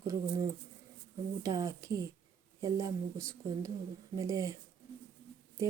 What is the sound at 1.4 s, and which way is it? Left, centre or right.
Speech, centre.